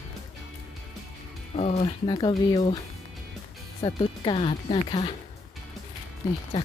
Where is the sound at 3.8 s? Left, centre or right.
Left.